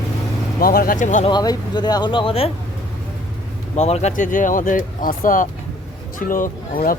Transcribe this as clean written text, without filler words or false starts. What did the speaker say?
বাবার কাছে ভালোভাবেই পুজো দেওয়া হলো আমাদের। বাবার কাছে যে আমাদের আশা ছিল আমরা।